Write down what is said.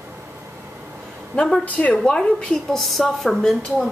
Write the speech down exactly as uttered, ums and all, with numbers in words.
Number two, why do people suffer mental and